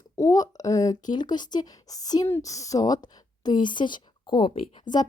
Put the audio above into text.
У кількості 700 тисяч копій. За